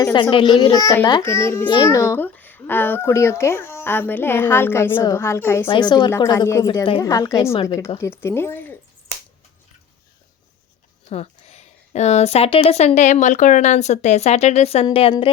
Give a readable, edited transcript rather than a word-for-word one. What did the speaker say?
Sunday leave ಇರುತ್ತಲ್ಲ, ನೀರು ಬಿಸಿ ಏನು? ಕುಡಿಯೋಕೆ. ಆಮೇಲೆ ಹಾಲು ಕಾಯಿಸೋದು, ಹಾಲು ಕಾಯಿಸೋದಿಲ್ಲ, ಖಾಲಿಯಾಗಿದೆ ಅಂದರೆ ಹಾಲು ಕಾಯಿಸೋದಕ್ಕೆ ಇಟ್ಟಿರ್ತೀನಿ. ಹಾಂ, ಸ್ಯಾಟರ್ಡೆ ಸಂಡೇ ಮಲ್ಕೊಳ್ಳೋಣ ಅನಿಸುತ್ತೆ. ಸ್ಯಾಟರ್ಡೆ ಸಂಡೇ ಅಂದರೆ.